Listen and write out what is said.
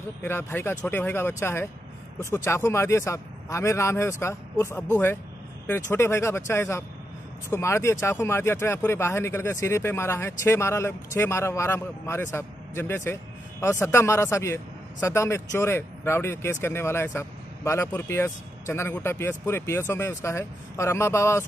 मेरा भाई का, छोटे भाई का बच्चा है, उसको चाकू मार दिए साहब। आमिर नाम है उसका, उर्फ अब्बू है। मेरे छोटे भाई का बच्चा है साहब, उसको मार दिया, चाकू मार दिया, पूरे बाहर निकल गए, सीने पे मारा है, छः मारा वारा मारे साहब जम्बे से। और सद्दाम मारा साहब, ये सद्दाम एक चोर है, रावड़ी केस करने वाला है साहब। बालापुर PS, Chandrayangutta PS, पूरे PSO में उसका है। और अम्मा बाबा।